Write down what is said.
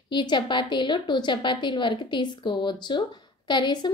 ఈ చపాతీలు 2 చపాతీల వరకు తీసుకోవచ్చు. కర్రీస్.